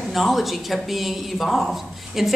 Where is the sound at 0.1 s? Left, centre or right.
Centre.